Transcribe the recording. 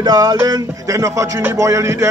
Darling, then enough a Trini boy lead.